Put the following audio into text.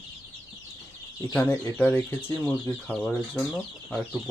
এখানে এটা রেখেছি মুরগির খাবারের জন্য, আর একটু।